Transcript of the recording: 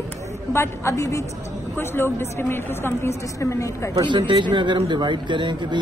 But अभी भी कुछ लोग डिस्क्रिमिनेट, कुछ कंपनीज डिस्क्रिमिनेट करती हैं। परसेंटेज में अगर हम डिवाइड करें कि।